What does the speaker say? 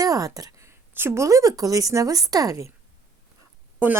Театр. Чи були ви колись на виставі? У